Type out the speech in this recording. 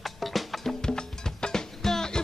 Now, if